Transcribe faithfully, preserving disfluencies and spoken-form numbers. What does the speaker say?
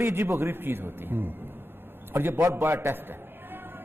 अजीब गरीब चीज़ होती है और ये बहुत बड़ा टेस्ट है।